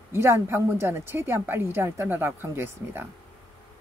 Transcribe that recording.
이란 방문자는 최대한 빨리 이란을 떠나라고 강조했습니다.